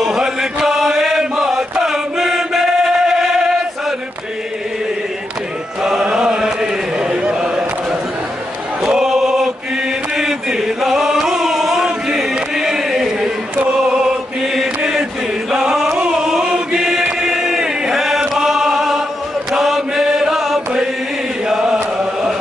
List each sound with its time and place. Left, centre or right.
0.0 s chant: centre
5.8 s chant: centre
8.8 s choir: centre
10.1 s music: centre
14.0 s mantra: centre
14.8 s chant: centre
21.5 s chant: centre